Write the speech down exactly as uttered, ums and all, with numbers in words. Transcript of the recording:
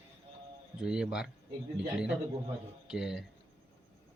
જોઈએ બહાર નીકળીને કે.